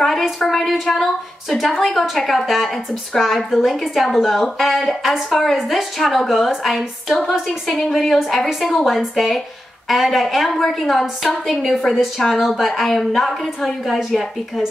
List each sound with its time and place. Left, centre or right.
0.4 s a woman's voice: centre